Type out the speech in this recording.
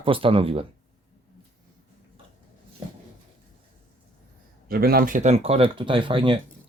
Postanowiłem. Żeby nam się ten korek tutaj fajnie